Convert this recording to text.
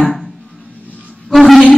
Có khi.